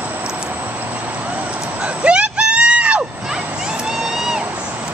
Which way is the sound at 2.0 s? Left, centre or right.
Centre.